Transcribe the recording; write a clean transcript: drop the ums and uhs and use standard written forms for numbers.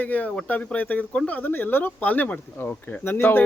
ಒಟ್ಟಾಭಿಪ್ರಾಯ ತೆಗೆದುಕೊಂಡು ಅದನ್ನು ಎಲ್ಲರೂ ಪಾಲನೆ ಮಾಡ್ತೀವಿ. ನನ್ನಿಂದ.